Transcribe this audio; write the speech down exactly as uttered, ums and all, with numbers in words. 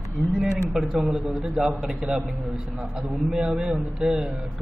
Engineering படித்தவங்களுக்கு வந்துட்டு job கிடைக்கல அப்படிங்கிற விஷயம் தான். அது உண்மையாகவே வந்துட்டு.